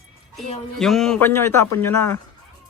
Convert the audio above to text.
Ayaw niya. Yung kanyo, itapon nyo na.